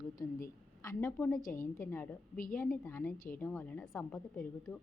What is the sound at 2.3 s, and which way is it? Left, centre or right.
Speech, left.